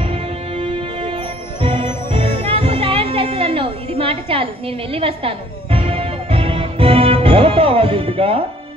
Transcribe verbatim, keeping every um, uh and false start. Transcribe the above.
నాకు సాయం చేస్తుందన్నావు, ఇది మాట చాలు, నేను వెళ్ళి వస్తాను. వెళతావా దీపిక?